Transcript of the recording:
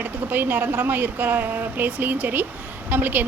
இடத்துக்கு போய் நிரந்தரமாக இருக்கிற பிளேஸ்லேயும் சரி, நம்மளுக்கு.